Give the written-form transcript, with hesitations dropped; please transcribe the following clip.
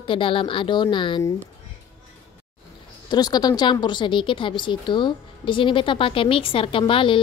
ke dalam adonan. Terus katong campur sedikit. Habis itu di sini beta pake mixer kembali.